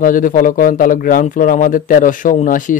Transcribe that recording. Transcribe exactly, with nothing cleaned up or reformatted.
আপনারা যদি ফলো করেন তাহলে গ্রাউন্ড ফ্লোর আমাদের তেরোশো উনআশি।